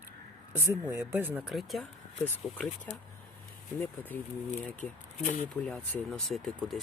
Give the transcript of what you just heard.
Зимує без накриття, без укриття, не потрібні ніякі маніпуляції носити кудись.